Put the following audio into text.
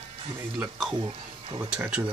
It may look cool of a tattoo that.